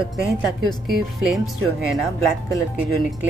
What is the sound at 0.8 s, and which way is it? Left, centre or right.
Speech, centre.